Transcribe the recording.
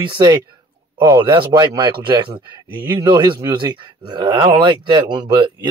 We say, oh, that's white Michael Jackson. You know his music. I don't like that one, but, you